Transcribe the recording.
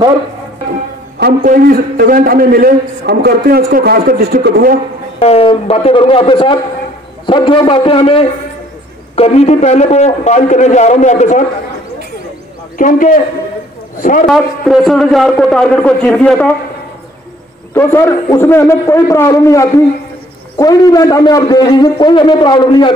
Sir हम कोई भी इवेंट हमें मिले हम करते हैं उसको, खासकर डिस्ट्रिक्ट कठुआ। बातें करूंगा आपके साथ। सर जो बातें हमें करनी थी पहले वो आज करने जा रहा हूं मैं आपके साथ, क्योंकि सर आप 63,000 को टारगेट को अचीव किया था, तो सर उसमें हमें कोई प्रॉब्लम नहीं आती। कोई भी इवेंट हमें आप दे दीजिए, कोई हमें प्रॉब्लम नहीं आती।